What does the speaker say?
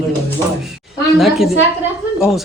નાખી દે. શાક રાખો ને. ઓહ.